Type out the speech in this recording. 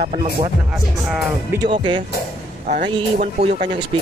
Magbuhat ng ating mga video okay, naiiwan po yung kanyang speaker.